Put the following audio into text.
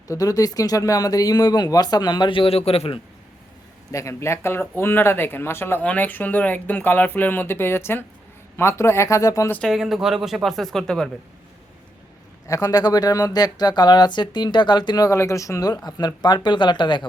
তো দ্রুত স্ক্রিনশট মেরে আমাদের ইমো এবং হোয়াটসঅ্যাপ নাম্বারে যোগাযোগ করে ফেলুন। দেখেন ব্ল্যাক কালার ওড়নাটা দেখেন, মাশাআল্লাহ অনেক সুন্দর, একদম কালারফুলের মধ্যে পেয়ে যাচ্ছেন। মাত্র 1050 টাকা কিন্তু ঘরে বসে পারচেস করতে পারবেন। এখন দেখাবো এটার মধ্যে একটা কালার আছে, তিনটা কালার, তিনটা কালার সুন্দর। আপনার পার্পেল কালারটা দেখাবো।